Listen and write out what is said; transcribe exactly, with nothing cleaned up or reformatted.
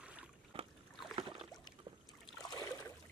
(no speech)